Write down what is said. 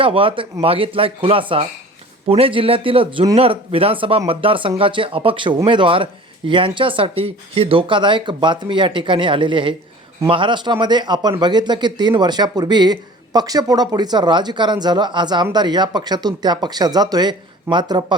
याबाबत मागितलाय खुलासा. पुणे जिल्ह्यातील जुन्नर विधानसभा मतदारसंघाचे अपक्ष उमेदवार यांच्यासाठी ही धोकादायक बातमी या ठिकाणी आलेली आहे. महाराष्ट्रामध्ये आपण बघितलं की 3 वर्षापूर्वी पक्षफोडाफोडीचं राजकारण झालं. आज आमदार या पक्षातून त्या पक्षात जातोय, मात्र.